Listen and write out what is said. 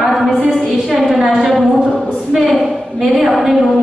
आज Mrs Asia international हूँ तो उसमें मेरे अपने लोगों।